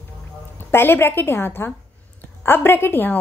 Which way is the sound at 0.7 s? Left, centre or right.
Left.